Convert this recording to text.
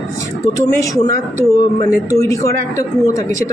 প্রথমে সোনার তো মানে তৈরি করা একটা কুয়ো থাকে, সেটা।